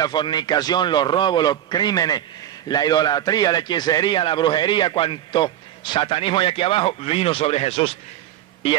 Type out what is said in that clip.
La fornicación, los robos, los crímenes, la idolatría, la hechicería, la brujería, cuanto satanismo hay aquí abajo, vino sobre Jesús. Y